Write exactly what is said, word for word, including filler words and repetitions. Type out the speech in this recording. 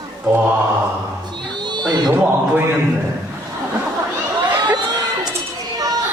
와. 아니, 너무 안 보이는데.